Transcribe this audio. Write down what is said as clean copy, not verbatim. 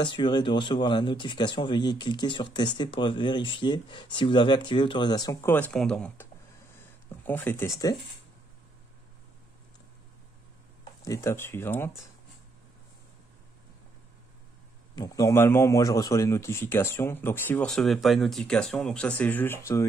Assurer de recevoir la notification, veuillez cliquer sur tester pour vérifier si vous avez activé l'autorisation correspondante. Donc on fait tester. Étape suivante. Donc normalement, moi je reçois les notifications. Donc si vous ne recevez pas les notifications, donc ça c'est juste,